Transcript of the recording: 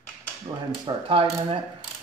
Go ahead and start tightening it.